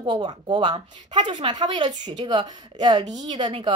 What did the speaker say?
国王，他就是什么？他为了娶这个离异的那个。